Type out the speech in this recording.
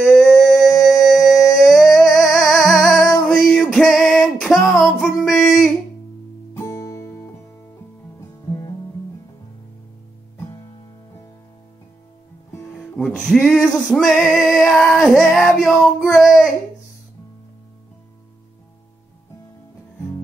You can't comfort me. Well, Jesus, may I have your grace?